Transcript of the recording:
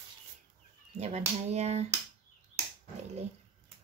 Nhà bạn hãy đẩy lên.